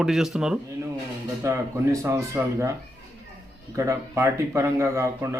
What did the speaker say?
పోటీ చేస్తున్నారు? నేను గత కొన్ని సంవత్సరాలుగా ఇక్కడ పార్టీ పరంగా కాకుండా.